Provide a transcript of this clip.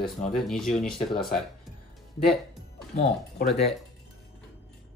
ですので、二重にしてください。で、もうこれで。